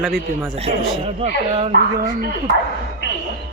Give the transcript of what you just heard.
BP माझा त्या दिवशी. डॉक्टर घेऊन.